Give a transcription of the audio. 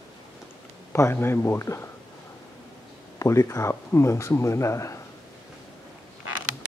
ภายในโบสถ์ โปลิคาร์ปเมืองสมือนา